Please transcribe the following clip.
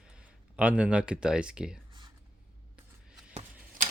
а не на китайський.